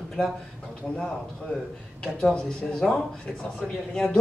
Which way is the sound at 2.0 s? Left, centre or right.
Centre.